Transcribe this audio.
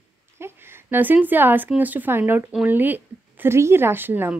Okay. Now since they are asking us to find out only three rational